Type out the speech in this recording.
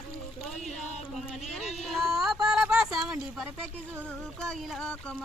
పాల పాసమండి పరపెక్కి చూడు కోయిలో కొమ్మ.